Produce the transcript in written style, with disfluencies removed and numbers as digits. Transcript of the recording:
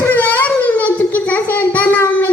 Wewe nimechukiza senta na.